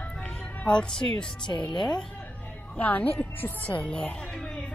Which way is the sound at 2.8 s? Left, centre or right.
Left.